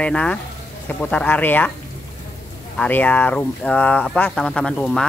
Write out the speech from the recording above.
Arena, seputar area taman-taman rumah.